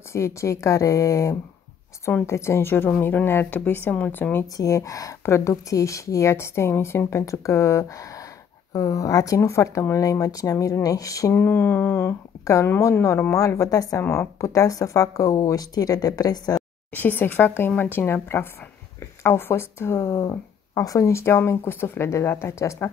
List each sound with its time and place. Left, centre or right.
0.1 s a woman's voice: left
4.6 s a woman's voice: left
11.3 s a woman's voice: left
12.6 s a woman's voice: left
16.9 s a woman's voice: left
20.2 s a woman's voice: left